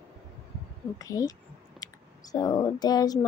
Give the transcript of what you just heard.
Okay, so there's my